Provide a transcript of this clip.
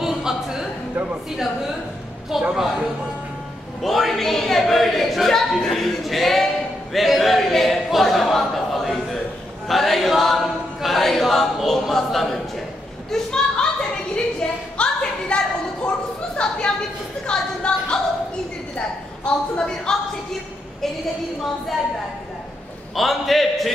Atı, silahı, toprağı yoktu. Boynu yine böyle çöp gibi ince ve böyle kocaman kafalıydı. Kara yılan, kara yılan olmazdan önce. Düşman Antep'e girince Antepliler onu korkusunu saklayan bir fıstık ağacından alıp indirdiler. Altına bir at çekip eline bir mavzer verdiler. Antep.